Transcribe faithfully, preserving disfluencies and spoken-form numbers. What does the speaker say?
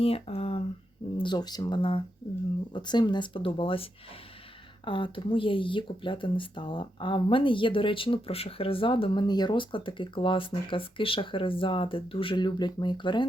Зовсім вона оцим не сподобалась. А, тому я її купляти не стала. А в мене є, до речі, ну, про Шахерезаду, в мене є розклад такий класний, казки Шахерезади, дуже люблять мої кверенди.